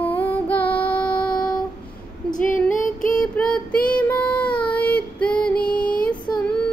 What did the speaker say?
होगा, जिनकी प्रतिमा इतनी सुंदर।